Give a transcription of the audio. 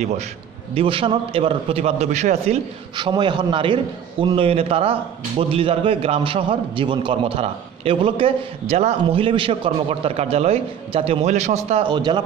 দিবস। দিবসানত এবার প্রতিপাদ্য বিষয় আছিল সময় এখন নারীর উন্নয়নে তারা বদলি যারগই গ্রাম শহর জীবন কর্মধারা। এ উপলক্ষে জেলা মহিলা বিষয়ক কর্মকর্তার কার্যালয়, জাতীয় মহিলা সংস্থা ও জেলা।